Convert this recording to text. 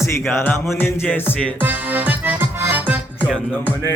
Sigaramın incesi. Gönlümün.